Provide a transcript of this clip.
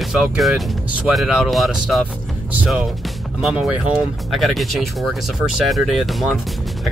It felt good, sweated out a lot of stuff. So I'm on my way home. I gotta get changed for work. It's the first Saturday of the month. I